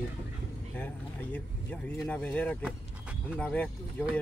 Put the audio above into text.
Allí había una vedera que una vez yo